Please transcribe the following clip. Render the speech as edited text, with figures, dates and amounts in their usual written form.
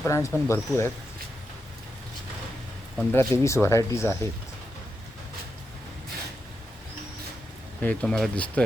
Brands पण भरपूर आहेत. 15 ते 20 व्हरायटीज आहेत. हे तुम्हाला दिसतंय.